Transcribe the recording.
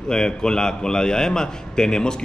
Con la diadema tenemos que